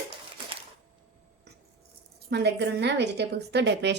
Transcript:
మన దగ్గర ఉన్న వెజిటేబుల్స్తో డెకరేషన్.